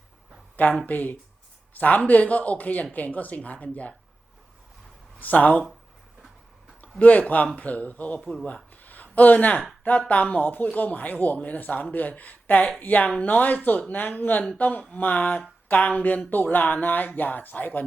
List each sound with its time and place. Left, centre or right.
0.5 s speech: left
5.2 s speech: left
7.0 s speech: left
8.7 s a sound: left
9.8 s speech: left